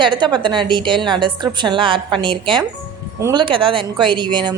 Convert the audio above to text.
இந்த இடத்த பற்றின டீட்டெயில் நான் டிஸ்கிரிப்ஷனில் ஆட் பண்ணியிருக்கேன். உங்களுக்கு ஏதாவது என்கொயரி வேணும்.